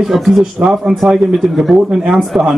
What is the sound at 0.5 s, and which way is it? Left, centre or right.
A man's voice, centre.